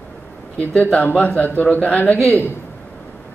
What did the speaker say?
Kita tambah satu rakaat lagi.